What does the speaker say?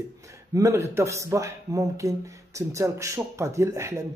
من غدا في الصباح ممكن تمتلك الشقة ديال الأحلام.